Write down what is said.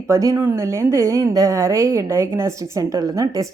11லேருந்து இந்த ஹரே டயக்னாஸ்டிக் சென்டரில் தான் டெஸ்ட்.